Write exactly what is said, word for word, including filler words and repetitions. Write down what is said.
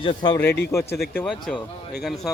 সব রেডি করছে, দেখতে পাচ্ছ এখানে সব।